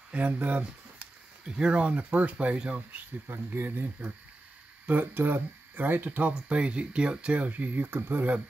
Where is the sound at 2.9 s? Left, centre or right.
Right.